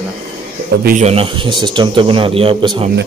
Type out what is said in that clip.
तो अभी जो है ना ये सिस्टम तो बना दिया आपके सामने।